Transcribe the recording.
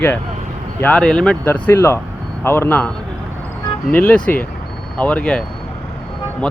ಯಾರು ಹೆಲ್ಮೆಟ್ ಧರಿಸಿಲ್ಲೋ ಅವ್ರನ್ನ ನಿಲ್ಲಿಸಿ ಅವ್ರಿಗೆ.